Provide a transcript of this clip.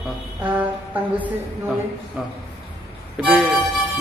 Tanggusi nulis. Ipi.